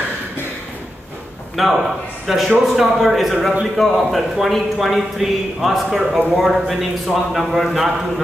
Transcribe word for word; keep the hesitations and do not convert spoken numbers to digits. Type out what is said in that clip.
Now, the showstopper is a replica of the twenty twenty-three Oscar Award-winning song number Naatu.